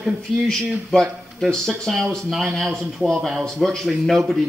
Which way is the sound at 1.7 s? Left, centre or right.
Centre.